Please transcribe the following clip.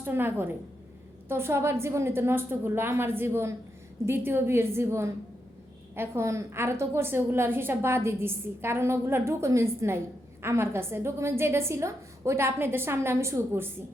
না করে। তো সবার জীবনই তো নষ্ট করলো, আমার জীবন, দ্বিতীয় বিয়ের জীবন। এখন আরও তো করছে, ওগুলার হিসাব বাদই দিচ্ছি, কারণ ওগুলোর ডকুমেন্টস নাই আমার কাছে। ডকুমেন্টস যেটা ছিল ওইটা আপনাদের সামনে আমি শো করছি।